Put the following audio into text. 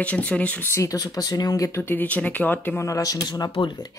Recensioni sul sito, su Passione Unghie, tutti dicono che è ottimo, non lascia nessuna polvere.